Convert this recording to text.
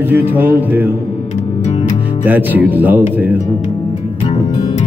You told him that you'd love him.